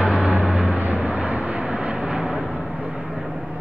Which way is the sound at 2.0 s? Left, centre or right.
Centre.